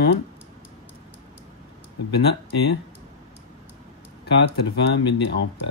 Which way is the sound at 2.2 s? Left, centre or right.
Left.